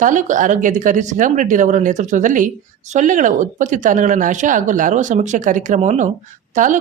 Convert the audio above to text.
ತಾಲೂಕು ಆರೋಗ್ಯಾಧಿಕಾರಿ ಶ್ರೀರಾಮರೆಡ್ಡಿರವರ ನೇತೃತ್ವದಲ್ಲಿ ಸೊಳ್ಳೆಗಳ ಉತ್ಪತ್ತಿ ತಾಣಗಳ ನಾಶ ಹಾಗೂ ಲಾರ್ವಾ ಸಮೀಕ್ಷೆ ಕಾರ್ಯಕ್ರಮವನ್ನು ತಾಲೂಕು.